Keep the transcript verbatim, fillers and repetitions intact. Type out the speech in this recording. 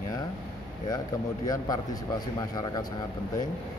Ya, kemudian partisipasi masyarakat sangat penting.